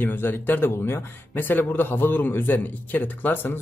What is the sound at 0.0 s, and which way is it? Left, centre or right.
A man's voice, left.